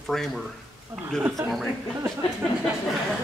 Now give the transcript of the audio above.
Framer did it for me.